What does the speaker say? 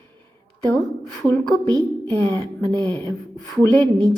তো ফুলকপি মানে ফুলের নিচে।